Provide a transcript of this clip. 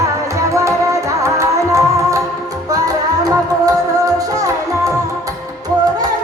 ವರದಾನ ಪರಮ ಪುರುಷನ.